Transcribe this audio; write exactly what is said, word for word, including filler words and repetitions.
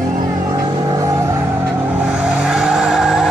(no speech)